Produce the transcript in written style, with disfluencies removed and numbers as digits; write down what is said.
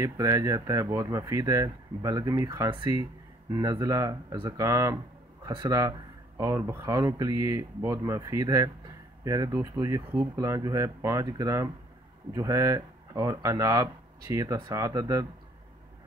कराया जाता है, बहुत मुफीद है। बलगमी खांसी, नज़ला, ज़ुकाम, खसरा और बुखारों के लिए बहुत मुफीद है। प्यारे दोस्तों, ये खूब कलां जो है 5 ग्राम जो है और अनाब 6 ता 7 अदद।